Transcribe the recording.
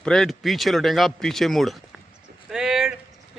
Parade पीछे लौटेगा, पीछे मुड़। परेड।